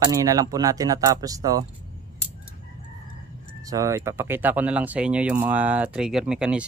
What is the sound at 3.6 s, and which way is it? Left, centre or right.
Speech, centre.